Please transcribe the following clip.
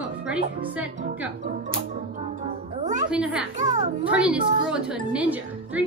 Ready, set, go. Clean in half. Turning this girl into a ninja. 3,